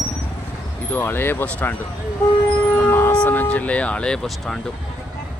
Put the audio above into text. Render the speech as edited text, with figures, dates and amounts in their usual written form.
ಇದು ಹಳೇ bus stand, ನಮ್ಮ ಹಾಸನ ಜಿಲ್ಲೆಯ ಹಳೇ ಬಸ್ ಸ್ಟ್ಯಾಂಡು.